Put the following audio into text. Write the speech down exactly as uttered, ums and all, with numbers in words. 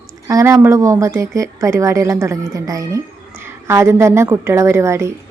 അങ്ങനെ നമ്മൾ പോകുമ്പോഴത്തേക്ക് പരിപാടിയെല്ലാം തുടങ്ങിയിട്ടുണ്ടായിനി. ആദ്യം തന്നെ കുട്ടികളെ പരിപാടി.